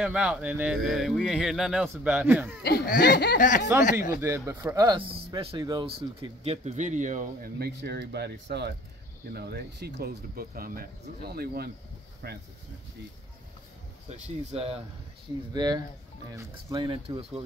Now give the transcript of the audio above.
Him out, and then we didn't hear nothing else about him. Some people did, but for us, especially those who could get the video and make sure everybody saw it, you know, she closed the book on that. There was only one Frances, and so she's there and explaining to us what.